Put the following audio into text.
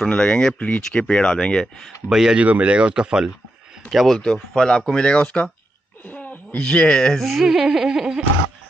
होने लगेंगे, प्लीच के पेड़ आ जाएंगे, भैया जी को मिलेगा उसका फल। क्या बोलते हो, फल आपको मिलेगा उसका? यस।